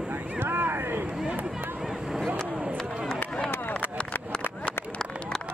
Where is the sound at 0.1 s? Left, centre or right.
Right.